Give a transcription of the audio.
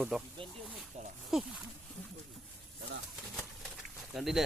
കേട്ടോ. കണ്ടില്ലേ?